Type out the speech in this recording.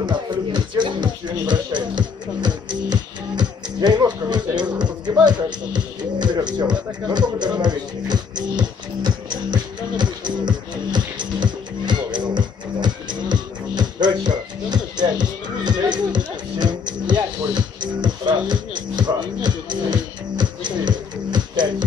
Абсолютно естественно, ничего не вращается. Я немножко, видите, я немножко подсгибаю, конечно, вперед тело, но только для равновесия. Давайте еще раз. 5, 6, 7, 8. Раз, два, три, 4, 5.